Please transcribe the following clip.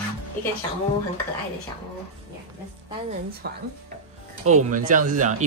一个小木屋，很可爱的小木屋，两个单人床。哦，我们这样是讲一。